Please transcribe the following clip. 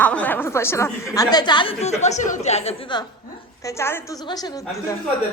बाबासाहेब बसेल आणि त्याच्या आधी तूच बसेल होती अगं तिथं. त्याच्या आधी तूच बसेल होती तिथं. आणि तुम्हीच होत्या.